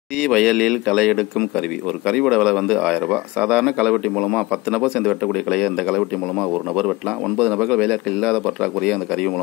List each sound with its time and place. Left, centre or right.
0.2 s speech: centre
4.2 s a man's voice: centre
4.6 s speech: centre
7.3 s speech: centre